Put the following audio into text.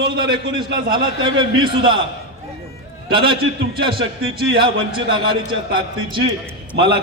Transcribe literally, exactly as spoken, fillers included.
दोन हजार एकोणीस ला झाला, त्यावेळी मी सुद्धा कदाचित तुमच्या शक्तीची, ह्या वंचित आघाडीच्या ताकदीची मला.